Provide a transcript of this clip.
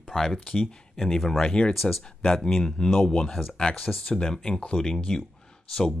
Private key, and even right here it says that means no one has access to them, including you. So